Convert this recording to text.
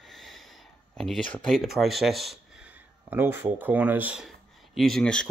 And you just repeat the process on all four corners using a